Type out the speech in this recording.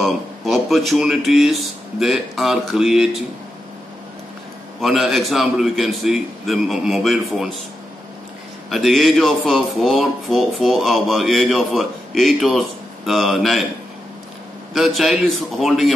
Opportunities they are creating. One example, we can see the mobile phones. At the age of 8 or 9, the child is holding a